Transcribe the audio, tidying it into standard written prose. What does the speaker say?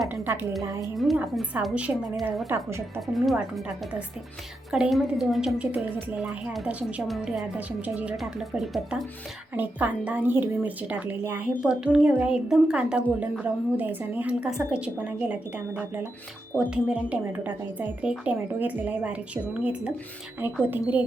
वाटण टाकलेलं आहे मी. आपण साबूत शेंगदाणे डाळवर टाकू शकता, पण मी वाटून टाकत असते. कढईमध्ये 2 चमचे तेल घेतलेलं आहे. अर्धा चमचा मोहरी, अर्धा चमचा जिरं टाकलं, कढीपत्ता आणि कांदा आणि हिरवी मिरची टाकलेली आहे. परतून घेऊया. एकदम कांदा गोल्डन ब्राऊन होऊ द्यायचा नाही. हलकासा कच्चेपणा गेला की त्यामध्ये आपल्याला कोथिंबीर आणि टोमॅटो टाकायचा आहे. तर एक टोमॅटो घेतलेला आहे, बारीक चिरून घेतलं आणि कोथिंबीर.